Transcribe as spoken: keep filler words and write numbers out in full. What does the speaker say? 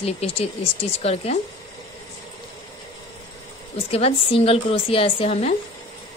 Slip stitch करके। उसके बाद सिंगल क्रोशिया ऐसे हमें।